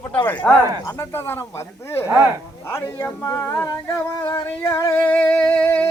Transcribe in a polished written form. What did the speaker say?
அன்னதானம் வந்து அடியம்மா ரங்கமதனிகளே.